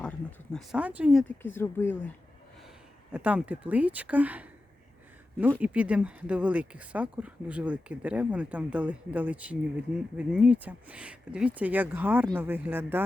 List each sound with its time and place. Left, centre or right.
0.0 s speech: centre
1.4 s speech: centre
3.1 s speech: centre
5.5 s speech: centre